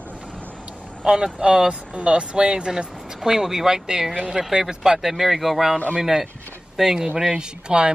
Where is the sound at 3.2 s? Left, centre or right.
Centre.